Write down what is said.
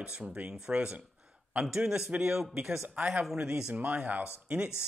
From being frozen. I'm doing this video because I have one of these in my house and it